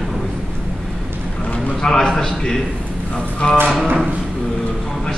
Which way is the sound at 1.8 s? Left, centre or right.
Centre.